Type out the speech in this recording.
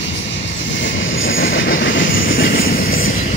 (no speech)